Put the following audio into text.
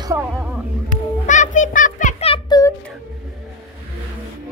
Tapi tá pegar tudo.